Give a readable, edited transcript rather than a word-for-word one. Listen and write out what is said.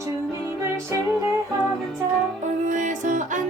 주님을 신뢰하는 자. 올무에서.